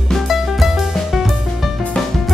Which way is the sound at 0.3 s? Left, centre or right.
Centre.